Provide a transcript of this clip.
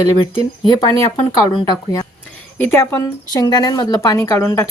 भेटतील. हे पाणी आपण काढून टाकूया. इथे आपण शेंगदाण्यांमधलं पाणी काढून टाकलं.